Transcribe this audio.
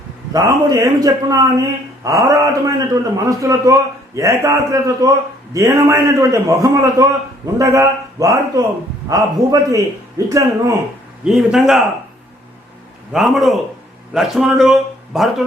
రాముడు ఏమి చెప్పునా అని ఆరాటమైనటువంటి మనస్సులతో, ఏకాగ్రతతో, దీనమైనటువంటి ముఖములతో ఉండగా వారితో ఆ భూపతి ఇట్లను. ఈ విధంగా రాముడు, లక్ష్మణుడు, భరతుడు.